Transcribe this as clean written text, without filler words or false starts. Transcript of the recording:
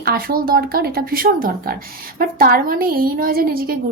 আসল দরকার, এটা ভীষণ দরকার। বাট তার মানে এই নয় যে নিজেকে।